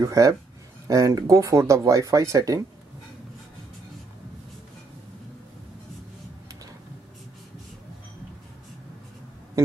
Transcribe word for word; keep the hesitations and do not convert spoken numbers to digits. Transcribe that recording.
You have, and go for the Wi-Fi setting. In